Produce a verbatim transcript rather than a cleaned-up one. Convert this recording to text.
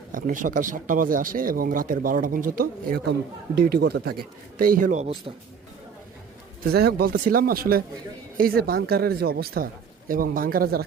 আপনার সকাল সাতটা বাজে আসে এবং রাতের বারোটা পর্যন্ত এরকম ডিউটি করতে থাকে। তো এই হলো অবস্থা। তো যাই হোক, বলতেছিলাম আসলে এই যে বাংকারের যে অবস্থা এবং বাংকারে যারা।